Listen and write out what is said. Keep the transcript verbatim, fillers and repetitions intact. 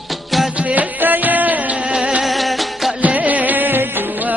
Kasih sayang tak leh.